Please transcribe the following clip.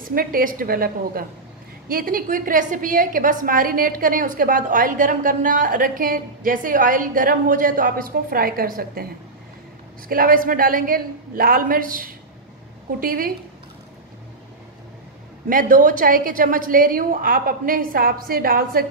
इसमें test develop होगा। ये इतनी क्विक रेसिपी है कि बस मैरिनेट करें, उसके बाद ऑयल गरम करना रखें, जैसे ही ऑयल गरम हो जाए तो आप इसको फ्राई कर सकते हैं। इसके अलावा इसमें डालेंगे लाल मिर्च कुटी हुई, मैं 2 चाय के चम्मच ले रही हूँ, आप अपने हिसाब से डाल सकते।